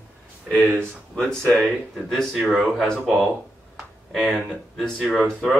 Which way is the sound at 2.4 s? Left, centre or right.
Centre.